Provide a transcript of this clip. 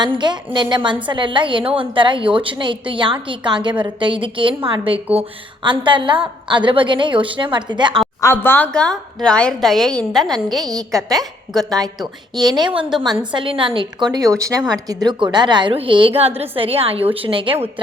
ನನಗೆ ನಿನ್ನೆ ಮನಸ್ಸಲ್ಲೆಲ್ಲ ಏನೋ ಒಂಥರ ಯೋಚನೆ ಇತ್ತು, ಯಾಕೆ ಈ ಕಾಗೆ ಬರುತ್ತೆ, ಇದಕ್ಕೇನು ಮಾಡಬೇಕು ಅಂತೆಲ್ಲ ಅದ್ರ ಬಗ್ಗೆನೇ ಯೋಚನೆ ಮಾಡ್ತಿದ್ದೆ. ಆವಾಗ ರಾಯರ ದಯೆಯಿಂದ ನನಗೆ ಈ ಕತೆ ಗೊತ್ತಾಯಿತು. ಏನೇ ಒಂದು ಮನಸ್ಸಲ್ಲಿ ನಾನು ಇಟ್ಕೊಂಡು ಯೋಚನೆ ಮಾಡ್ತಿದ್ರು ಕೂಡ ರಾಯರು ಹೇಗಾದರೂ ಸರಿ ಆ ಯೋಚನೆಗೆ ಉತ್ತರ.